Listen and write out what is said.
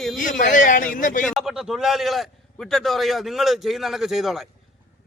ഈ മഴയാണ് ഇന്ന് പെയ്യപ്പെട്ട തൊഴിലാളികളെ വിട്ടിട്ട് പറയുക, നിങ്ങൾ ചെയ്യുന്ന കണക്ക് ചെയ്തോളാം.